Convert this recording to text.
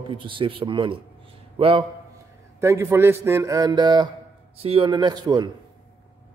You to save some money. Well, thank you for listening, and see you on the next one.